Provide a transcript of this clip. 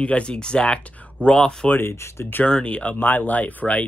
You guys the exact raw footage, the journey of my life, right?